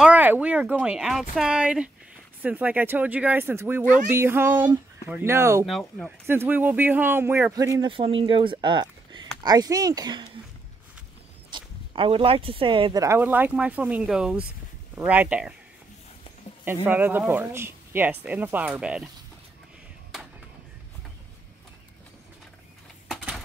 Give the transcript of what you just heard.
All right, we are going outside. Since, like I told you guys, since we will be home. No. Since we will be home, we are putting the flamingos up. I think I would like to say that I would like my flamingos right there in front of the porch. Bed? Yes, in the flower bed.